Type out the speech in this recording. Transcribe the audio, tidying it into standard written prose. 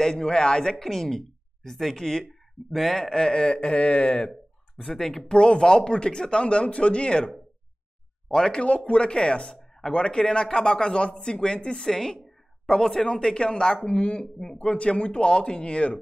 10 mil reais é crime. Você tem que, né, você tem que provar o porquê que você está andando com o seu dinheiro. Olha que loucura que é essa. Agora querendo acabar com as notas de 50 e 100 para você não ter que andar com uma quantia muito alta em dinheiro.